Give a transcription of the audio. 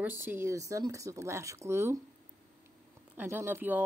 To use them because of the lash glue. I don't know if you all